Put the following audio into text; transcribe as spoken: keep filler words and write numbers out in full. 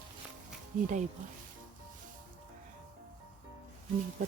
นี่ได้บ่ อันนี้บ่